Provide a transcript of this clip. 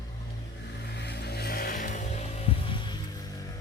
(no speech)